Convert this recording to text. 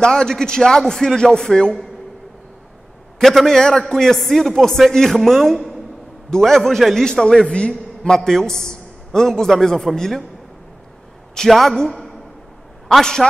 Verdade que Tiago, filho de Alfeu, que também era conhecido por ser irmão do evangelista Levi, Mateus, ambos da mesma família, Tiago achava